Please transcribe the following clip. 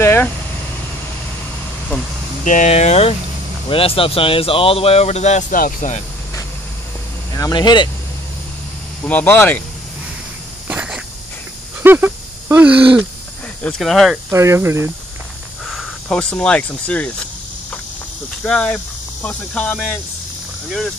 There, from there, where that stop sign is, all the way over to that stop sign. And I'm gonna hit it with my body. It's gonna hurt. Alright, go for it, dude. Post some likes, I'm serious. Subscribe, post some comments. I'm doing this.